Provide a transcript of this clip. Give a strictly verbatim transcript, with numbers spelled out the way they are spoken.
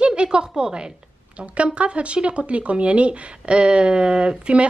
Et corporelle. Donc كنبقى في هادشي اللي قلت لكم، يعني آه فيما.